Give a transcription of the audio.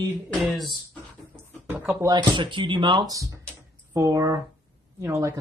Is a couple extra QD mounts for, you know, like a